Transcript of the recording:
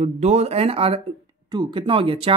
तो 2n और 2 कितना हो गया?